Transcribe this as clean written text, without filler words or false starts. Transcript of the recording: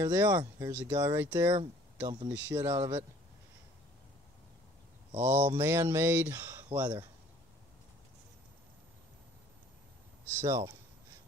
Here they are. Here's a guy right there dumping the shit out of it. All man-made weather. So,